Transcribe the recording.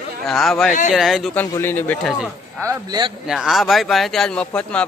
હા ભાઈ, અત્યારે અહીં દુકાન ખોલીને બેઠા છે ને આ ભાઈ પાસેથી આજ મફતમાં.